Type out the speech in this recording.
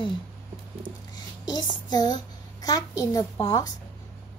Is the cat in the box?